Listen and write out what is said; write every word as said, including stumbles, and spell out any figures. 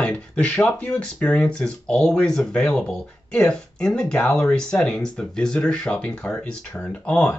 The ShopVue experience is always available if, in the gallery settings, the visitor shopping cart is turned on.